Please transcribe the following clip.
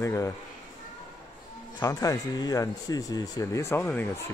那个长叹息、咽气息、写离骚的那个区。